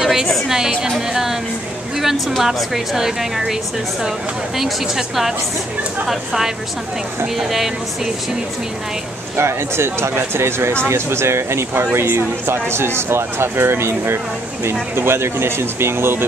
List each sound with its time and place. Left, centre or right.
0.0 s music: centre
0.8 s a woman's voice: centre
4.6 s a woman's voice: centre
9.4 s speech: right
11.9 s speech: right